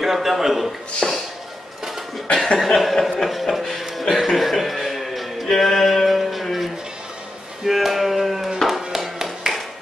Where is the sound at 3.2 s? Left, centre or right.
Centre.